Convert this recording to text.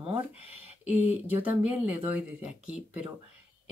Amor y yo también le doy desde aquí, pero